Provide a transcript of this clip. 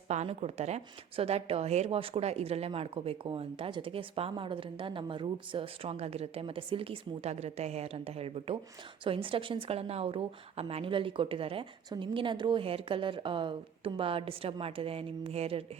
Spawn ಕೊಡ್ತಾರೆ. So that hair wash ಕೂಡ ಇದರಲ್ಲೇ ಮಾಡ್ಕೋಬೇಕು ಅಂತ. ಜೊತೆಗೆ ಸ್ಪಾ ಮಾಡೋದ್ರಿಂದ ನಮ್ಮ ರೂಟ್ಸ್ ಸ್ಟ್ರಾಂಗ್ ಆಗಿರುತ್ತೆ ಮತ್ತು ಸಿಲ್ಕಿ ಸ್ಮೂತ್ ಆಗಿರುತ್ತೆ ಹೇರ್ ಅಂತ ಹೇಳ್ಬಿಟ್ಟು. ಸೊ ಇನ್ಸ್ಟ್ರಕ್ಷನ್ಸ್ಗಳನ್ನು ಅವರು ಆ ಮ್ಯಾನ್ಯುಲಲ್ಲಿ ಕೊಟ್ಟಿದ್ದಾರೆ. ಸೊ ನಿಮಗೇನಾದರೂ ಹೇರ್ ಕಲರ್ ತುಂಬ ಡಿಸ್ಟರ್ಬ್ ಮಾಡ್ತಿದೆ, ನಿಮ್ಮ ಹೇರ್.